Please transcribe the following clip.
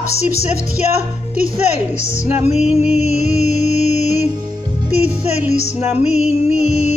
Ψευτιά, τι θέλεις να μείνει, τι θέλεις να μείνει.